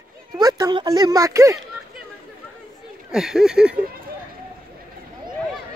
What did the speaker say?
Ouais, allez marquer.